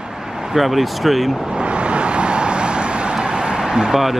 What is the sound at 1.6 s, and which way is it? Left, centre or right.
Vehicle, right.